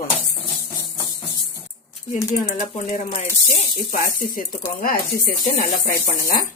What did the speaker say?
வெந்தயம் நல்லா பொன்னிறமாயிடுச்சு. இப்போ அரிசி சேர்த்துக்கோங்க. அரிசி சேர்த்து நல்லா ஃப்ரை பண்ணுங்க.